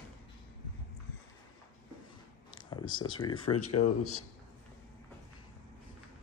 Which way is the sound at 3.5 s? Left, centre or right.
Left.